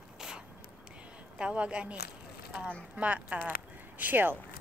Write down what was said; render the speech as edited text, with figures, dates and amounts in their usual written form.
Tawag ani shell.